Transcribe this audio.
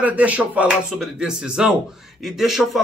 Deixa eu falar sobre decisão e deixa eu falar.